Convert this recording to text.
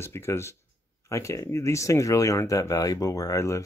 Because I can't, these things really aren't that valuable where I live.